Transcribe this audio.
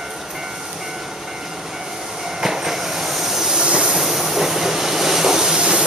(no speech)